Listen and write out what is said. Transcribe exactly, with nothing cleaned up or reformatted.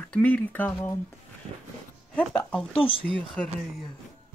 Amerika-land hebben auto's hier gereden.